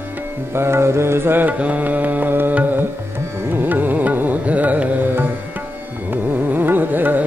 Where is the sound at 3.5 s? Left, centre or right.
Right.